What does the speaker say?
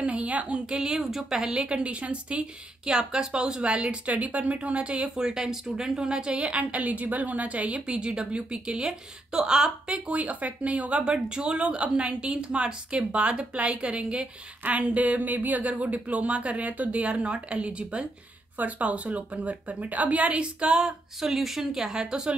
नहीं है, उनके लिए जो पहले कंडीशंस थी कि आपका spouse valid study permit होना चाहिए, full time student होना चाहिए एंड एलिजिबल होना चाहिए PGWP के लिए, तो आप पे कोई अफेक्ट नहीं होगा। बट जो लोग अब 19 मार्च के बाद अप्लाई करेंगे and may be अगर वो डिप्लोमा कर रहे हैं तो they are not eligible for spousal open work permit. अब यार इसका सोल्यूशन क्या है? तो